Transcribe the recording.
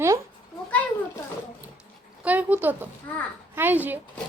હે? હું કઈ હું તો. કઈ હું તો? હા. હાય જે.